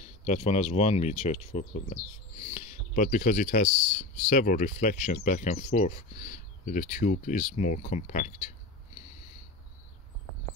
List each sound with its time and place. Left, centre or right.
0.2 s speech: left